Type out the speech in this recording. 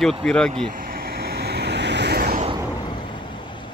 Вот пироги.